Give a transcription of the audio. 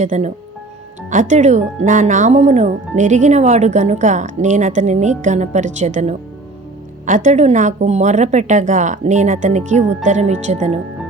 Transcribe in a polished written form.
అతడు నా నామమును నెరిగినవాడు గనుక నేనతనిని ఘనపరచెదను. అతడు నాకు మొర్రపెట్టగా నేనతనికి ఉత్తరమిచ్చెదను.